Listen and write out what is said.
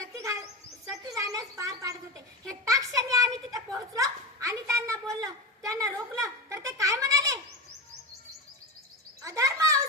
सती जाण्यास पार पाडत होते. हे क्षणी आम्ही तिथे पोहोचलो आणि त्यांना बोललो, त्यांना रोखलं, तर ते काय म्हणाले? अधर्म.